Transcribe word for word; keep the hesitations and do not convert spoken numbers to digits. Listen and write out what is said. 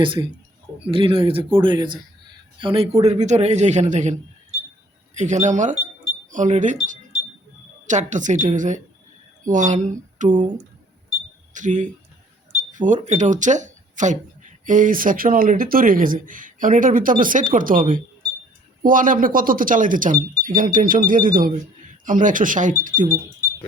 গেছে, গ্রিন হয়ে গেছে, কোড হয়ে গেছে। এখন এই কোডের ভিতরে এই যে এখানে দেখেন, এখানে আমার অলরেডি চারটা সেট হয়ে গেছে, one two three four, এটা হচ্ছে ফাইভ। এই সেকশন অলরেডি তৈরি হয়ে গেছে। এখন এটার ভিতরে আপনি সেট করতে হবে। ওয়ানে আপনি কততে চালাইতে চান, এখানে টেনশন দিয়ে দিতে হবে। আমরা একশো ষাট দিব।